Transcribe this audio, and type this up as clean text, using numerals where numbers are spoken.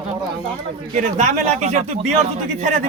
কে রে ঝামেলা কিসের? তুই বিয়ার তো তুই কি ছেড়ে দিবি?